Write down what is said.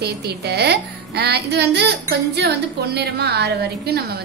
சேர்த்திட்டு இது வந்து கொஞ்சம் வந்து பொன்னிறமா ஆற வரைக்கும் நம்ம.